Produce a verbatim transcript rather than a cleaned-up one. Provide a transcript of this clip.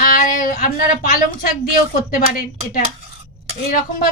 আর আপনারা পালং শাক দিয়েও করতে পারেন এটা। এইরকমভাবে।